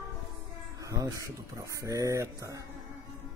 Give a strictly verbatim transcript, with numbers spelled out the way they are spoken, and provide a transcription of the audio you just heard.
Rancho do Profeta.